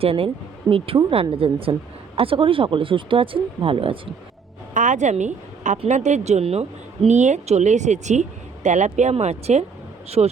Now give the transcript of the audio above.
Channel Mithu রান্না junction. আশা করি সকলে সুস্থ আছেন, ভালো আছেন। আজ আমি আপনাদের জন্য নিয়ে চলে এসেছি তেলাপিয়া মাছের।